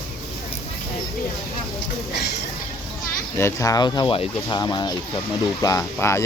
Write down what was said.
เดี๋ยวเช้าถ้าไหวจะพามาอีกครับมาดูปลาปลา